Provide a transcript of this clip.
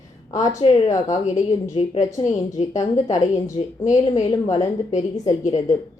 ஆற்றழகாக இடையின்றி, பிரச்சனையின்றி, தங்கு தடையின்றி மேலும் மேலும் வளர்ந்து பெருகி செல்கிறது.